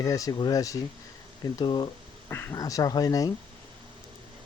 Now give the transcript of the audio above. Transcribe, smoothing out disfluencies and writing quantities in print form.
আসি, ঘুরে আসি, কিন্তু আসা হয় নাই।